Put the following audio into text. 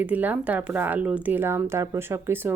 দিলাম, তারপর আলু দিলাম, তারপর সব কিছু।